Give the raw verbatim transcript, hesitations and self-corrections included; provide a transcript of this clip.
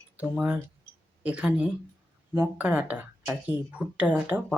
তোমার এখানে মক্কার আটা আর কি ভুট্টার আটাও।